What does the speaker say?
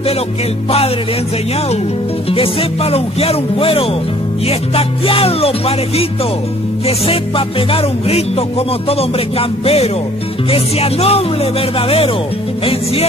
De lo que el padre le ha enseñado, que sepa lonjear un cuero y estaquearlo parejito, que sepa pegar un grito como todo hombre campero, que sea noble verdadero en.